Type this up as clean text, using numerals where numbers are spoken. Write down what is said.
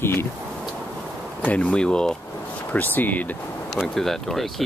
Key, and we will proceed going through that door. Okay, key.